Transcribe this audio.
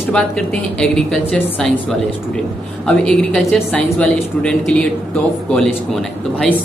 बात करते हैं एग्रीकल्चर साइंस वाले स्टूडेंट। अब एग्रीकल्चर साइंस वाले स्टूडेंट के लिए टॉप कॉलेज कौन है? तो भाई।